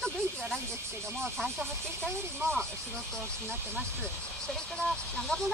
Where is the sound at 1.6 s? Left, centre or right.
Right.